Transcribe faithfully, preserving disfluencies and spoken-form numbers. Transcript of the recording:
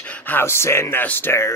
How sinister.